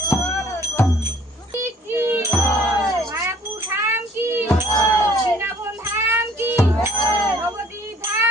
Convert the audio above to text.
কি মায়াপুর ধাম কি, বৃন্দাবন ধাম কি, নবদ্বীপ ধাম।